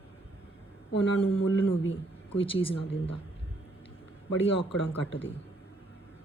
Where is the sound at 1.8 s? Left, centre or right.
Left.